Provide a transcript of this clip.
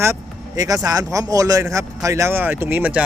ครับ เอกสารพร้อมโอนเลยนะครับคราวที่แล้วก็ไอ้ตรงนี้มันจะ